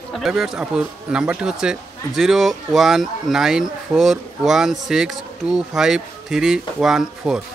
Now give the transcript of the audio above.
Viewers, আপুর নাম্বারটি হচ্ছে 01941625314।